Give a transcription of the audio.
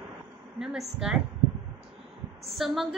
નમસ્કાર. સમગ્ર.